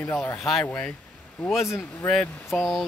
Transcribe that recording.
Highway. It wasn't Red Falls.